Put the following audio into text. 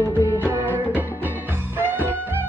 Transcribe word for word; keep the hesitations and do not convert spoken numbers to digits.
Be heard.